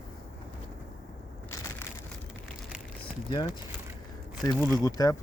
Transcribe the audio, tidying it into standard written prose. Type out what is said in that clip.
Сидять. Цей вулик утеплий.